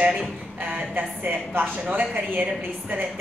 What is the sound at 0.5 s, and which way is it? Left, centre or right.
A woman's voice, right.